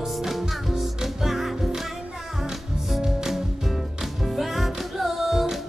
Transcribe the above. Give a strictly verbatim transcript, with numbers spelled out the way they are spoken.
Us, nobody find us. From the glow.